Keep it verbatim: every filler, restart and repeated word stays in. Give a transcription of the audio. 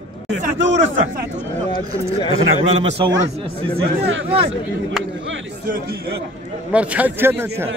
دور الصح. أخي نقول أنا ما صور السيزي. مرت شحال الثمن تاعها؟